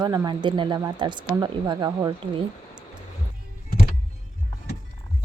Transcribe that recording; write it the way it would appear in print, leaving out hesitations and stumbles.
ನಮ್ಮ ಅಣ್ಣಂದಿರನ್ನೆಲ್ಲ ಮಾತಾಡಿಸ್ಕೊಂಡು ಇವಾಗ ಹೊರಟ್ವಿ.